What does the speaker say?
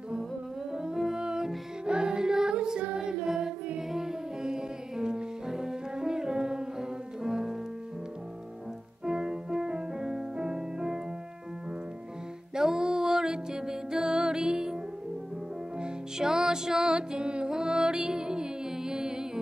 أهلا وسهلا فيك، أهلا رمضان. نورت بداري شعشعت نهاري.